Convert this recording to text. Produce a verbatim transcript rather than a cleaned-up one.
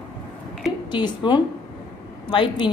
Teaspoon white.